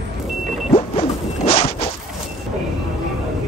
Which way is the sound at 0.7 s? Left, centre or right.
Centre.